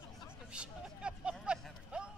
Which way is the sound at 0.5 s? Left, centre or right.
Centre.